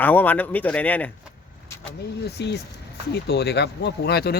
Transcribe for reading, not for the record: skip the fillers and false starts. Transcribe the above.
เอาว่ามันมีตัวใดแน่เนี่ย เอามีอยู่สี่ตัวเดีครับงัวผูน้อยตัวหนึง